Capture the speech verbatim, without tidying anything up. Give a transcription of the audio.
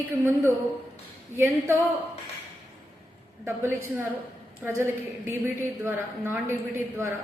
ముందు ఎంతో డబ్బులు ఇచ్చినారు ప్రజలకి, డీబీటీ ద్వారా, నాన్ డీబీటీ ద్వారా.